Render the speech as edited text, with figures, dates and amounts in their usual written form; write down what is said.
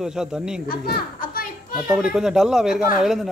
வச்சா தண்ணியும் குடிக்கல. மற்றபடி கொஞ்சம் டல்லாக இருக்கு. ஆனால் எழுந்து.